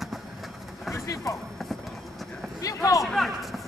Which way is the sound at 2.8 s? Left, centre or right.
Left.